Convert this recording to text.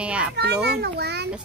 I-upload.